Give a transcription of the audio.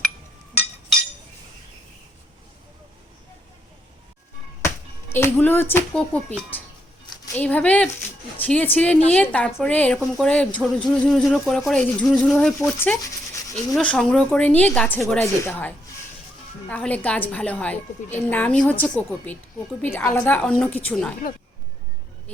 এইগুলো হচ্ছে কোকোপিট। এইভাবে ছিঁড়ে ছিঁড়ে নিয়ে তারপরে এরকম করে ঝুড়ো ঝুড়ো ঝুড়ো ঝুড়ো করে করে এই যে ঝুড়ো ঝুড়ো হয়ে পড়ছে, এগুলো সংগ্রহ করে নিয়ে গাছের গোড়ায় দিতে হয়, তাহলে গাছ ভালো হয়। এর নামই হচ্ছে কোকোপিট। কোকোপিট আলাদা অন্য কিছু নয়।